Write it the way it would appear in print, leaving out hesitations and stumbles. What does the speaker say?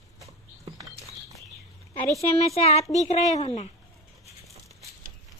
और इसे में से आप दिख रहे हो ना।